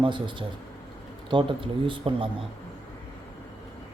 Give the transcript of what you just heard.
Sister? தோட்டத்தில் use பண்ணலாமா?